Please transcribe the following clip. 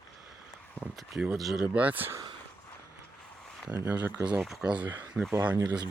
Ось такий от жеребець. Так, як я вже казав, показую непогані результати.